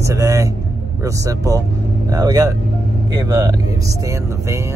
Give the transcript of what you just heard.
Today, real simple. We gave Stan the van.